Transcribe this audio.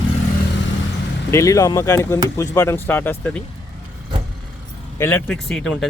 ఢిల్లీలో అమ్మకానికి ఉంది. Push button start వస్తుంది, ఎలక్ట్రిక్ సీట్ ఉంటుంది.